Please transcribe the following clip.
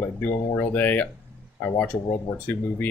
I do on Memorial Day. I watch a World War II movie.